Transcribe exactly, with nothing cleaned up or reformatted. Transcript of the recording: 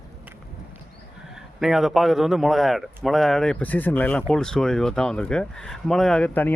நீங்கள் அதை பார்க்குறது வந்து மிளகா யார்டு. மிளகா யார்டு இப்போ சீசனில் எல்லாம் கோல்டு ஸ்டோரேஜ் தான் வந்திருக்கு. மிளகாக்கு தனியாக.